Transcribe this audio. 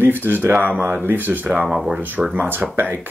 Liefdesdrama. Het liefdesdrama wordt een soort maatschappij.